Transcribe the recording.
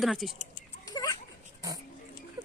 নাড়ছিস।